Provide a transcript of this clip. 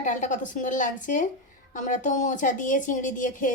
ডালটা কত সুন্দর লাগছে। আমরা তো মোচা দিয়ে চিংড়ি দিয়ে খেয়ে।